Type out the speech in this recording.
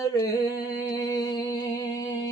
Re.